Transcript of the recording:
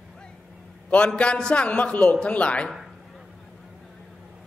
ก่อนการสร้างมัคโลกทั้งหลาย